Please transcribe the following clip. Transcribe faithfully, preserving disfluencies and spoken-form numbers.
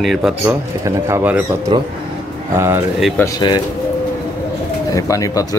পানির পাত্র, এখানে খাবারের পাত্র, আর এই পাশে পানির পাত্র।